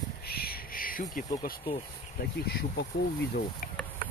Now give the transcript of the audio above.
Щуки только что таких щупаков видел.